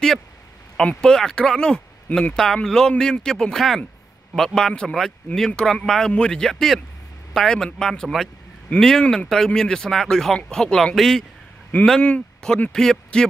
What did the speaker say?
ទៀតអំពើអាក្រក់នោះនឹងតាមលងនាងជាពុំខានបើបានសម្រេចនាងគ្រាន់បើមួយរយៈទៀតតែមិនបានសម្រេចនាងនឹងត្រូវមានវាសនាដូចហុកឡងឌីនិងផុនភាពជា។